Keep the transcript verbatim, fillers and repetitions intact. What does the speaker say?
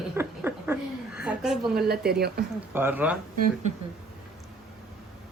சக்கரை பொங்கல்ல தெரியும். பாடுறா.